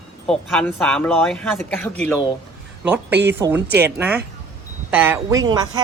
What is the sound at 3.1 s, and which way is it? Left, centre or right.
Speech, right.